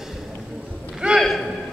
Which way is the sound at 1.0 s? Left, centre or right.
Centre.